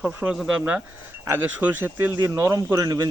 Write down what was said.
সবসময় কিন্তু আপনার আগে সরিষার তেল দিয়ে নরম করে নেবেন।